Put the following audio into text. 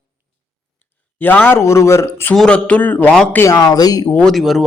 யார் ஒருவர் சூரத்துல் வாக்கியாவை ஓதி வருவார்.